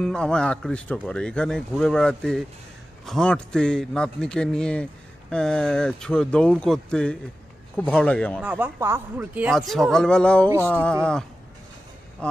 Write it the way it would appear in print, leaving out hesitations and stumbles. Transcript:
আমায় আকৃষ্ট করে। এখানে ঘুরে বেড়াতে, হাঁটতে, নাতনিকে নিয়ে দৌড় করতে খুব ভালো লাগে আমার। বাবা পা হুড়কে আজ সকালবেলাও।